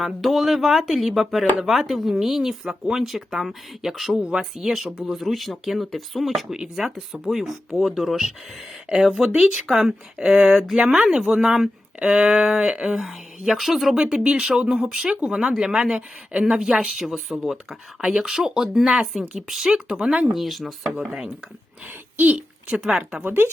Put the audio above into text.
Доливати, либо переливати в міні-флакончик, там, якщо у вас є, щоб було зручно кинути в сумочку і взяти з собою в подорож. Водичка для мене вона, якщо зробити більше одного пшику, вона для мене нав'язчиво солодка. А якщо однесенький пшик, то вона ніжно солоденька. І четверта водичка.